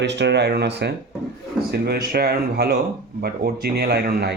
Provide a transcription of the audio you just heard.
স্টারের আয়রন আছে, সিলভার স্টারের আয়রন ভালো, but original iron নাই।